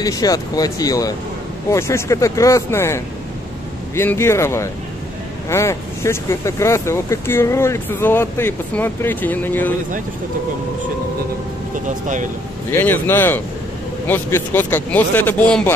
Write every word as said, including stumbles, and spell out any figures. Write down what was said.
Леща отхватила. О, щечка-то красная. Венгерова. А, щечка-то красная. Вот какие ролексы золотые, посмотрите на нее. Вы не знаете, что такое мужчина? Вот это что-то оставили? Я не знаю. Может, бесхоз как. Может, это бомба.